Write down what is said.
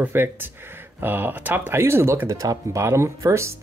Perfect. Top. I usually look at the top and bottom first.